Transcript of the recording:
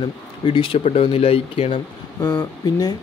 Video ഇഷ്ടപ്പെട്ടവന്ന് like ചെയ്യണം. പിന്നെ.